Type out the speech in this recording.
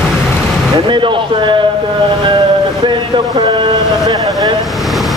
Inmiddels de Fendt ook weggezet.